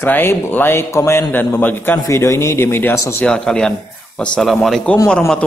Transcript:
like, komen, dan membagikan video ini di media sosial kalian. Wassalamualaikum warahmatullahi.